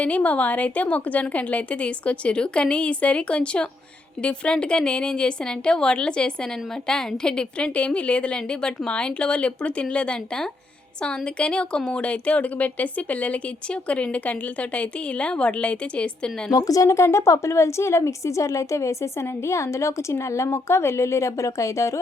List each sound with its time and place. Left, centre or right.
0.0 s a woman's voice: left
16.5 s a woman's voice: left